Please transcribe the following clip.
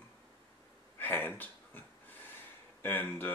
hand, and